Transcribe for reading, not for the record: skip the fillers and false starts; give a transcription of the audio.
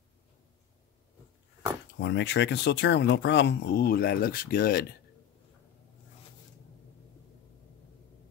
I want to make sure I can still turn with no problem. Ooh, that looks good.